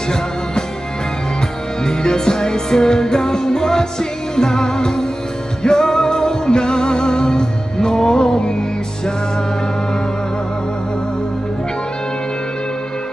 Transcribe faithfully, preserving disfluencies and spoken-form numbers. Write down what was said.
你的彩色让我晴朗，又能梦想。